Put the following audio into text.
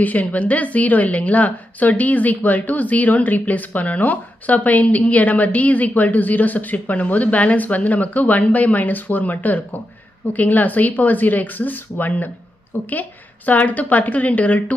Coefficient வந்து 0 இல்லைங்களா? So d is equal to 0ன்னு replace பண்ணணும். ஸோ அப்போ இங்கே நம்ம d is equal to 0 substitute பண்ணும்போது பேலன்ஸ் வந்து நமக்கு 1 by minus 4 மட்டும் இருக்கும். ஓகேங்களா? So e power 0 x is 1. Okay, so அடுத்து பர்டிகுலர் இன்டெகிரல் 2.